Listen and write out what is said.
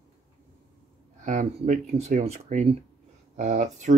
But you can see on screen through